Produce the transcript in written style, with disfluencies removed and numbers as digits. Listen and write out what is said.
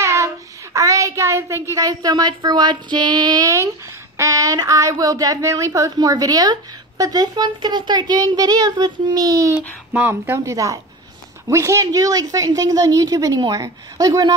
All right, guys, thank you guys so much for watching. And I will definitely post more videos. But this one's gonna start doing videos with me. Mom, don't do that. We can't do like certain things on YouTube anymore. Like, we're not.